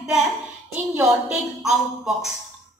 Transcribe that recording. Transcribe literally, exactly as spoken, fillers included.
Them in your take out box.